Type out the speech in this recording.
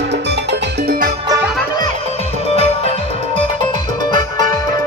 সবাই মিলে।